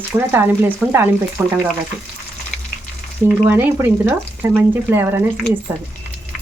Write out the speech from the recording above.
వేసుకుని తాలింపులు వేసుకుని తాలింపు పెట్టుకుంటాం కాబట్టి ఇంగువనే ఇప్పుడు ఇందులో మంచి ఫ్లేవర్ అనేది ఇస్తుంది.